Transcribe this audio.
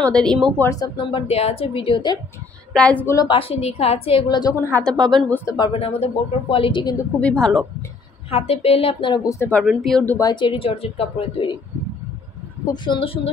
আমাদের imo WhatsApp number দেওয়া আছে ভিডিওতে, প্রাইসগুলো পাশে লেখা আছে। এগুলো যখন হাতে পাবেন বুঝতে পারবেন আমাদের বোরকার কোয়ালিটি কিন্তু খুবই ভালো, হাতে পেলে আপনারা বুঝতে পারবেন। Pure Dubai cherry georgette কাপড়ের তৈরি, খুব সুন্দর সুন্দর।